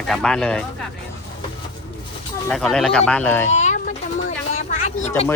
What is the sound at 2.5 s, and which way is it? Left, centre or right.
Speech, centre.